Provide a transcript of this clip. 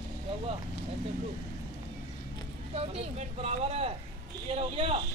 क्या हुआ? SW punishment बराबर है, क्लियर हो गया?